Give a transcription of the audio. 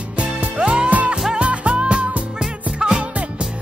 Oh, friends call me.